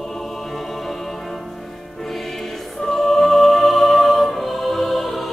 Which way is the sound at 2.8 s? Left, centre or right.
Centre.